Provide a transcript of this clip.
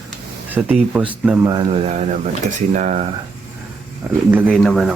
Sa T-post naman, wala naman kasi na lagay naman.